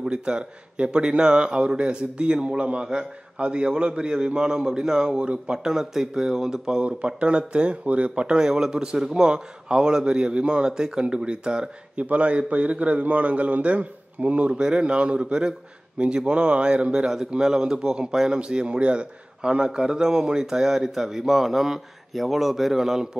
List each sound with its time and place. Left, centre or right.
0.0 s speech: centre
12.0 s a man's voice: right; by 23.0 s centre